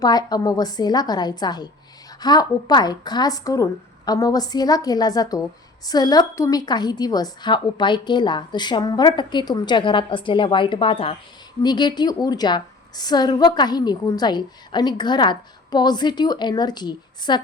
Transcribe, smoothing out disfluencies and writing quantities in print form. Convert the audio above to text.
उपाय अमावस्येला करायचा आहे. हा उपाय खास करून अमावस्येला केला जातो. सलग तुम्ही काही दिवस हा उपाय केला तर 100% तुमच्या घरात असलेल्या वाईट बाधा, निगेटिव्ह ऊर्जा सर्व काही निघून जाईल आणि घरात पॉझिटिव्ह एनर्जी.